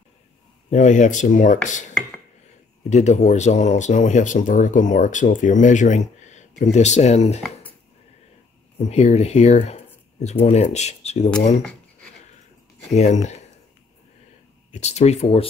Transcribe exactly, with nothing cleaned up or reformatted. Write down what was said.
Now we have some marks. We did the horizontals. Now we have some vertical marks. So if you're measuring from this end, from here to here is one inch. See the one? And it's three fourths.